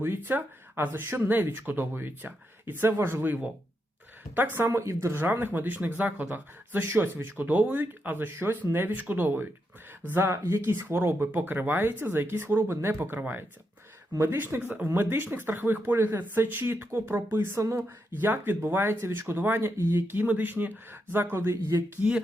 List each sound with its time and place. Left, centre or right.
0.0 s speech: right
4.5 s speech: right
18.2 s speech: right